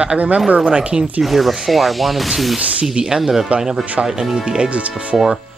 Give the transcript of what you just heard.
I remember when I came through here before, I wanted to see the end of it, but I never tried any of the exits before.